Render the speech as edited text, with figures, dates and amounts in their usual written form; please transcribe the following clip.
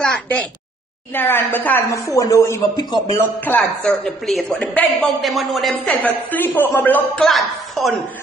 Clot deh. Ignorant because my phone don't even pick up bloodclaat certain place. But the bed bug dem know themselves and sleep out my bloodclaat son.